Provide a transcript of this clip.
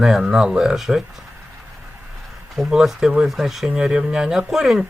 Не належить області визначення рівняння. Корінь.